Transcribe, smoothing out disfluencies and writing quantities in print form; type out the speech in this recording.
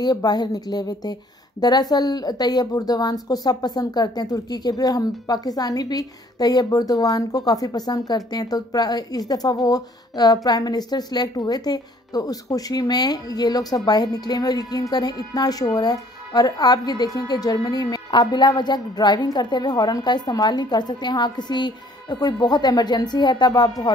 लिए बाहर निकले हुए थे। दरअसल तैयब एर्दोगान को सब पसंद करते हैं, तुर्की के भी और हम पाकिस्तानी भी तैयब एर्दोगान को काफ़ी पसंद करते हैं। तो इस दफ़ा वो prime minister select हुए थे, तो उस खुशी में ये लोग सब बाहर निकले हुए और यकीन करें इतना शोर है। और आप ये देखें कि जर्मनी में आप बिला वजह ड्राइविंग करते हुए हॉर्न का इस्तेमाल नहीं कर सकते। हाँ, किसी कोई बहुत इमरजेंसी है तब आप।